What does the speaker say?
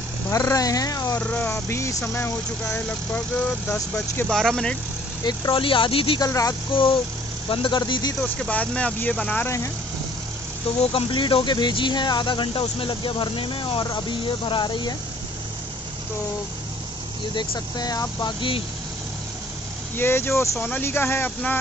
भर रहे हैं और अभी समय हो चुका है लगभग 10:12। एक ट्रॉली आधी थी, कल रात को बंद कर दी थी, तो उसके बाद में अब ये बना रहे हैं, तो वो कंप्लीट होके भेजी है। आधा घंटा उसमें लग गया भरने में और अभी ये भरा रही है। तो ये देख सकते हैं आप। बाकी ये जो सोनालिका है अपना,